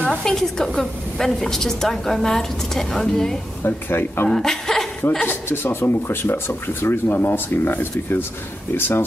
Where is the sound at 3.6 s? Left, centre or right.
Left.